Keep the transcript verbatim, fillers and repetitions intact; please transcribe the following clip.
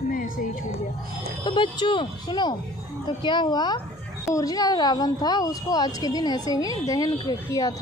मैं ऐसे ही छोड़ दिया। तो बच्चों सुनो, तो क्या हुआ, ओरिजिनल रावण था उसको आज के दिन ऐसे ही दहन किया था।